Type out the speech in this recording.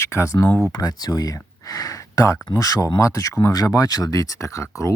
Знову працює. Так, ну що, маточку ми вже бачили, дивіться, така кругла.